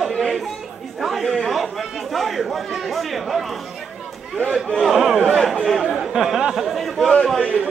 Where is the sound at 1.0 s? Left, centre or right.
Centre.